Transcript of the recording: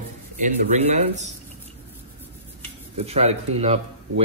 In the ring lens to try to clean up.